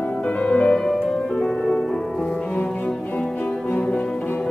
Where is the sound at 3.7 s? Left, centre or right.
Left.